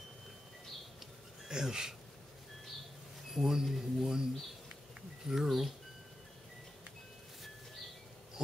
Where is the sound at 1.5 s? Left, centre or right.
Centre.